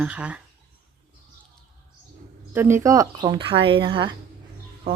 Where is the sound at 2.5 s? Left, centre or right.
Centre.